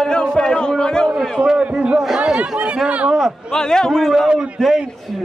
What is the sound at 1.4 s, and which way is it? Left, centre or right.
Speech, right.